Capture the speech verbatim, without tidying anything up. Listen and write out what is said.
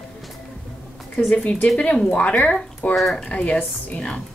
'Cause if you dip it in water, or I guess, you know,